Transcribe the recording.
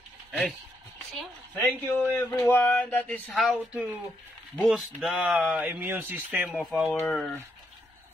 Hey. Thank you, everyone. That is how to boost the immune system of our